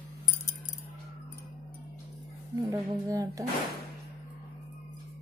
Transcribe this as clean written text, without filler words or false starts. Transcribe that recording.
ᱱᱚᱰᱮ ᱵᱚ ᱜᱟᱹᱴᱟ᱾